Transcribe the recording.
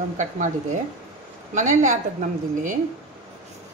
Cut ಮಾಡಿದೆ, ಮನೆಯಲ್ಲೇ ಆತದ ನಮ್ದಿಲ್ಲಿ.